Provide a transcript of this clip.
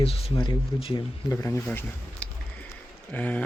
Jezus Maria, ubrudziłem. Dobra, nieważne.